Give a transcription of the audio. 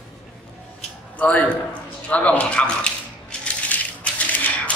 طيب يا ام محمد.